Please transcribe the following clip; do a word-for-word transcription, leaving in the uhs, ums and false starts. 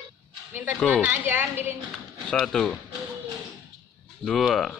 Go. Minta celana aja, ambilin. Satu, dua.